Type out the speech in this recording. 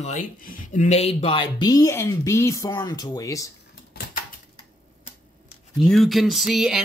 Light made by B&B Farm Toys. You can see, and